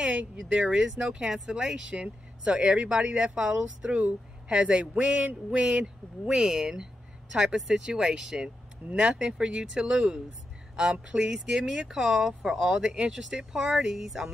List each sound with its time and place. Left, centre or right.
0.0 s speech: right
1.6 s speech: right
13.4 s speech: centre